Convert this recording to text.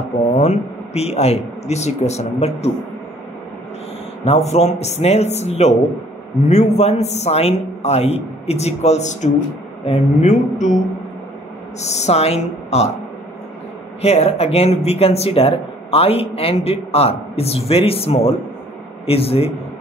Upon Pi. This equation number 2. Now from Snell's law, mu 1 sin I is equals to mu 2 sin R. Here again we consider I and R is very small, is